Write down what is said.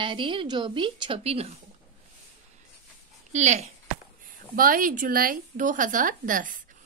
तहरीर जो भी छपी ना हो। लेह, 22 जुलाई 2010।